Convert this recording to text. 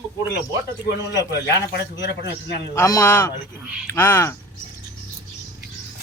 கூடல ஓட்டத்துக்கு வேணும்ல, இப்போ யானை படம் குதிரை படம் வச்சிருந்தாங்க. ஆமா. அதுக்கு. ஆ.